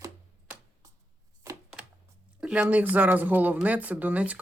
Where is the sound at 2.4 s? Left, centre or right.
Centre.